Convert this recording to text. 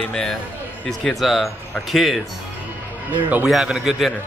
Man. These kids are kids, but we having a good dinner.